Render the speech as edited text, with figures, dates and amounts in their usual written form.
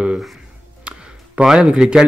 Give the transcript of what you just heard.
Pareil avec les